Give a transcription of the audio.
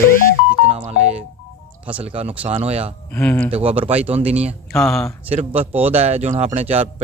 जितना मान ले फसल का नुकसान होया, देखो, भरपाई तो होंदी नहीं है। हाँ, हाँ। सिर्फ बस पौधा है जो अपने चार।